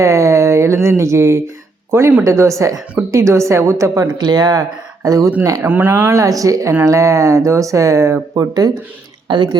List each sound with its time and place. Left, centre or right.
0.0 s a woman's voice: right
4.2 s speech: right
5.6 s speech: right
6.1 s speech: right
9.3 s speech: right